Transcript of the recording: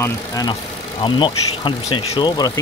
And I'm not 100% sure, but I think